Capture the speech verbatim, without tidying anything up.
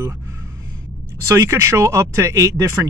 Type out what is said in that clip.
So you could show up to eight different